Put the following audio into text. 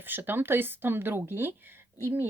Pierwszy tom to jest tom drugi. I